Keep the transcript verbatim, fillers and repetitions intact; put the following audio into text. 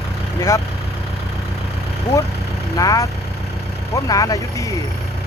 นี่ครับ บูชหนา ความหนานะอยู่ที่